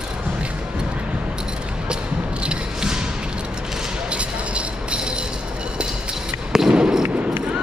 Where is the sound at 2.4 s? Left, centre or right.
Right.